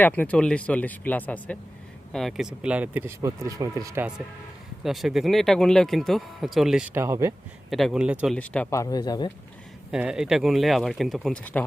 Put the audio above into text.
আপনি 40 প্লাস আছে, কিছু পিলারে 30, 32, 35টা আছে। দর্শক দেখুন, এটা গুনলেও কিন্তু 40টা হবে, এটা গুনলে 40টা পার হয়ে যাবে, এটা গুনলে আবার কিন্তু 50টা।